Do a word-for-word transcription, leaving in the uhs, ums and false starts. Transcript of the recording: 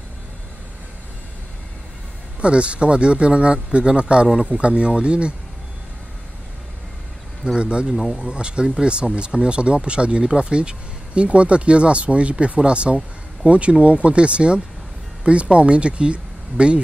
Parece que a escavadeira pegando a carona com o caminhão ali, né? Na verdade não, acho que era impressão mesmo. O caminhão só deu uma puxadinha ali para frente, enquanto aqui as ações de perfuração continuam acontecendo, principalmente aqui bem